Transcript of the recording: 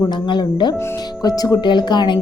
ഗുണങ്ങളുണ്ട്. കൊച്ചു കുട്ടികൾക്കാണെങ്കിൽ.